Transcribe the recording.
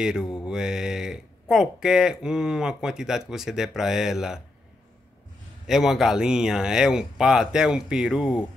Qualquer uma quantidade que você der para ela, é uma galinha, é um pato, é um peru.